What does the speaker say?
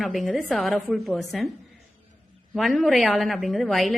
அப்படிங்கிறது sorrowful person. வன்முறையாளன் அப்படிங்கிறது.